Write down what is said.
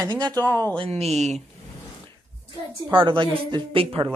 I think that's all in the part of Lego, this big part of